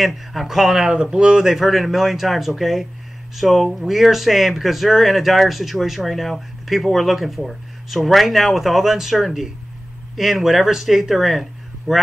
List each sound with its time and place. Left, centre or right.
0.0 s speech: centre
1.1 s speech: centre
1.5 s speech: centre